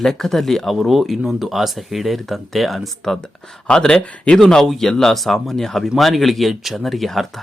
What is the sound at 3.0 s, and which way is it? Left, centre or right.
Speech, centre.